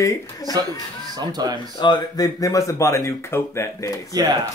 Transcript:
So, sometimes. Oh, they must have bought a new coat that day. So. Yeah.